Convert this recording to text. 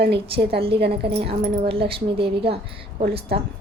ఇచ్చే తల్లి గనకనే ఆమెను వరలక్ష్మీదేవిగా కొలుస్తాం.